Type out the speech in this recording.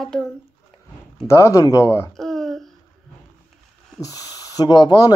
دادُن۔ دادُن گوٚوا؟ سُہ گوٚوا پانے؟